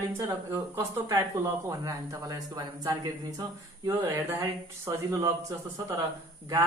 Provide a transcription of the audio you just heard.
र यो कस्तो टाइपको लक हो भनेर हामी तपाईँलाई यसको बारेमा जानकारी दिनेछौँ। यो हेर्दाखेरि सजिलो लक जस्तो छ तर।